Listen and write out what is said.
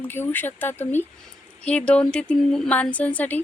घेऊ शकता तुम्ही. हे 2 ते 3 माणसांसाठी.